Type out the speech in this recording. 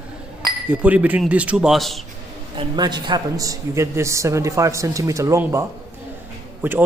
You put it between these two bars and magic happens. You get this 75 centimeter long bar, which